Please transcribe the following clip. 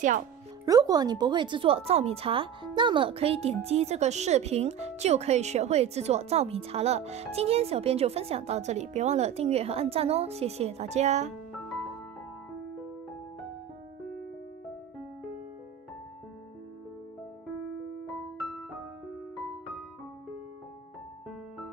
效。如果你不会制作糙米茶，那么可以点击这个视频就可以学会制作糙米茶了。今天小编就分享到这里，别忘了订阅和按赞哦，谢谢大家。